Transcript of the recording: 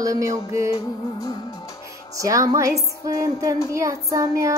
Meu gând, cea mai sfântă în viața mea.